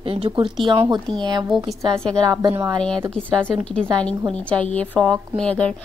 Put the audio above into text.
जो कुर्तियाँ होती हैं वो किस तरह से अगर आप बनवा रहे हैं तो किस तरह से उनकी डिज़ाइनिंग होनी चाहिए, फ़्रॉक में अगर।